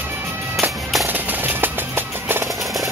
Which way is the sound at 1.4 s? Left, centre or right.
Right.